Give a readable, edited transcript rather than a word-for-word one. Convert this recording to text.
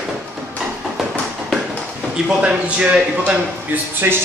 I potem idzie, i potem jest przejście.